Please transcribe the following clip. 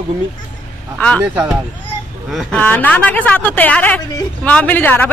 घूमी मेरे साथ आ। हाँ, नाना के साथ तो तैयार है, वहाँ भी नहीं जा रहा।